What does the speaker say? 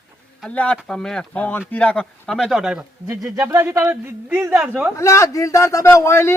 અલ્યા, તમે શાંતિ રાખો. તમે જો ડ્રાઈવર. જબરાજી, તમે દિલદાર છો. અલ્યા દિલદાર, તમે ઓઇલી.